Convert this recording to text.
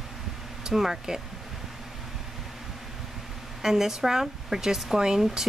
to mark it. And this round, we're just going to